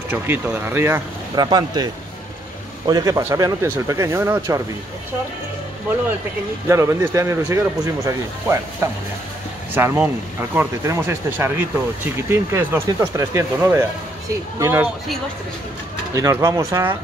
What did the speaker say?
Choquito de la ría, rapante. Oye, ¿qué pasa? Vea, no tienes el pequeño, ¿eh? ¿No, Chorbi? El Chorbi voló el pequeñito. Ya lo vendiste, ya ni lo pusimos aquí. Bueno, está muy bien. Salmón al corte. Tenemos este sarguito chiquitín que es 200-300, ¿no, Bea? Sí, no, sí, 2, 3. Y nos vamos a...